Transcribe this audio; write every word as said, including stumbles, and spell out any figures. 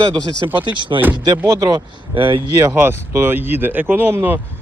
Це досить симпатично, йде бодро, е, є газ, то їде економно.